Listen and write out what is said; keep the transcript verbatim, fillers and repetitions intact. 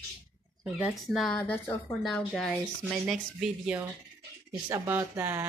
So that's now that's all for now, guys. My next video is about the